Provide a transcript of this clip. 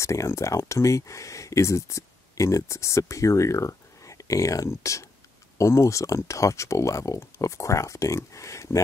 Stands out to me is it's in its superior and almost untouchable level of crafting.